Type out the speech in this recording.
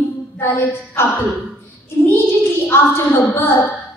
Dalit couple. Immediately after her birth,